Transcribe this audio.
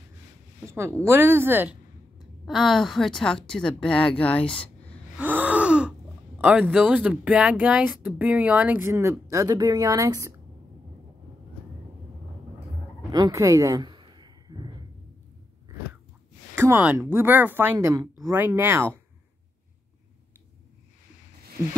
What is it? Oh, we're talking to the bad guys. Are those the bad guys? The Baryonyx and the other Baryonyx? Okay then. Come on, we better find them right now.